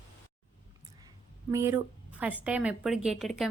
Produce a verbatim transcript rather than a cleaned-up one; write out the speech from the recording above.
మీరు first time ఎప్పుడు gated.